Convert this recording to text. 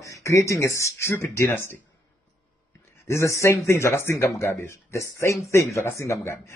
Creating a stupid dynasty. This is the same thing zvakasinga Mugabe. The same thing zvakasinga Mugabe.